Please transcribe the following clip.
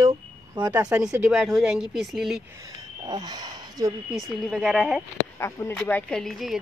बहुत आसानी से डिवाइड हो जाएंगी पीस लिली, जो भी पीस लिली वगैरह है आप उन्हें डिवाइड कर लीजिए। ये।